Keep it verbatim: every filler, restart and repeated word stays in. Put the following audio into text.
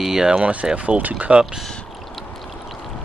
Uh, I want to say a full two cups.